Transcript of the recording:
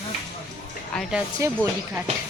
আর এটা হচ্ছে বলি খাট।